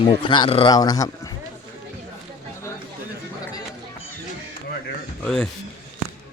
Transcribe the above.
หมู่คณะเรานะครับ เฮ้ย